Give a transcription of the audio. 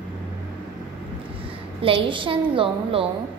雷声隆隆。